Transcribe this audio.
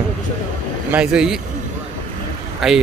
Mas aí.